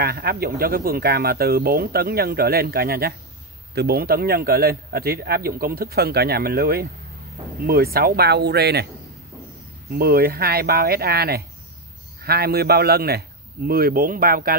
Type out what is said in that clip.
Áp dụng cho cái vườn cà mà từ 4 tấn nhân trở lên cả nhà nhé. Từ 4 tấn nhân trở lên thì áp dụng công thức phân cả nhà mình lưu ý. 16 bao ure này, 12 bao SA này, 20 bao lân này, 14 bao.